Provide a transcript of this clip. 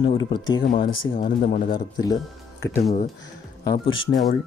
ഒരു പ്രത്യേക മാനസിക ആനന്ദമാണ് യഥാർത്ഥത്തിൽ കിട്ടുന്നത്. ആ പുരുഷനെ അവൾ